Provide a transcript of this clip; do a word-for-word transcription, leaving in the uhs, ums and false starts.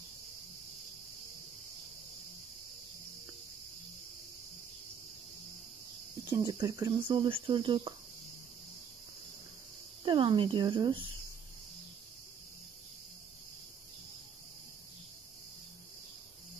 İkinci pırpırımızı oluşturduk. Devam ediyoruz.